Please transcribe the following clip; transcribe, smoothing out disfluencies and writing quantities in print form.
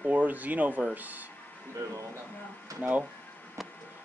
Or Xenoverse? No. No.